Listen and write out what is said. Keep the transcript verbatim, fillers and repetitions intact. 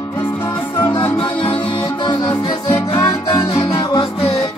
Estas son las mañanitas, las que se cantan en la Huasteca.